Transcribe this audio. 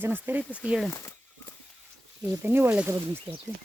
नसते रे तसं येडं. हे तर निवडलं का बघ नुसते आपले.